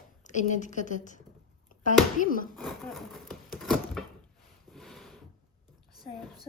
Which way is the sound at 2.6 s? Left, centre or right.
Centre.